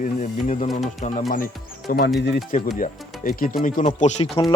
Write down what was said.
বিনোদন অনুষ্ঠান, মানে তোমার নিজের ইচ্ছে করিয়া, এ কি তুমি কোনো প্রশিক্ষণ?